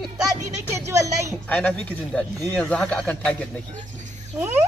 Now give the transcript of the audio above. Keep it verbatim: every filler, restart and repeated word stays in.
Daɗi nake ji wallahi. Ai na fi ki jin daɗi. Ni yanzu haka akan target nake.